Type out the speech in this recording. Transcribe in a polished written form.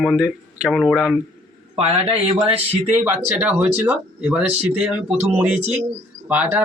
সম্বন্ধে কেমন ওড়ান? পায়রাটা এবারে শীতেই বাচ্চাটা হয়েছিল, এবারে শীতেই আমি প্রথম উড়িয়েছি পায়রাটা।